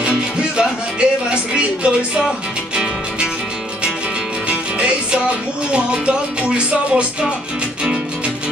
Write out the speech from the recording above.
Hyvä eväs riittoisa. Ei saa muualta kuin Savosta.